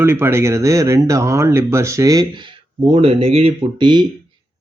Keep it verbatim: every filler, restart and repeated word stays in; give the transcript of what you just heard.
அடைகிறது. ரெண்டு ஹான் லிப்பர்ஷே, மூணு நெகிழி புட்டி.